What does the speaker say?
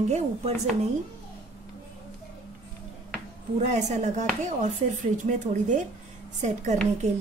ऊपर से नहीं, पूरा ऐसा लगा के, और फिर फ्रिज में थोड़ी देर सेट करने के लिए।